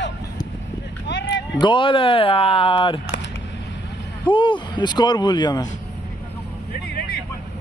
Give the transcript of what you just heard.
गोल है यार, स्कोर भूल गया मैं।